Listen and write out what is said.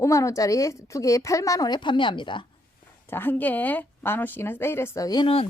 5만원짜리 두 개에 8만원에 판매합니다. 자, 한 개에 만원씩이나 세일했어요. 얘는